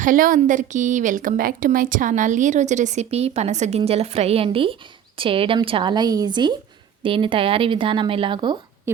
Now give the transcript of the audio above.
Hello అందరికీ, welcome back to my channel. ఈరోజు recipe పనస గింజల ఫ్రై అండి. చేయడం చాలా ఈజీ. దీని తయారీ విధానం ఎలాగో.